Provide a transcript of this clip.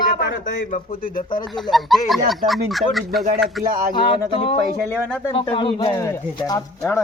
જતા રહો તમે, બફુતું જતા રહેજો લે, ઉઠે લે. અલ્યા તમે ને તમે જ બગાડ્યા પેલા આગેવાનો કદી પૈસા લેવાના હતા ને તમે ના હેડો.